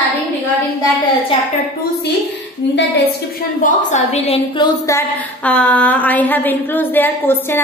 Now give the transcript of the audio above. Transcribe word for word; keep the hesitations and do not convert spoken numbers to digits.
Regarding that uh, chapter two C, in the description box I will enclose that uh, I have enclosed their question.